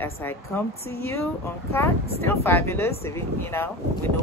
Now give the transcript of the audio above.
As I come to you uncut, still fabulous, if you know, we know.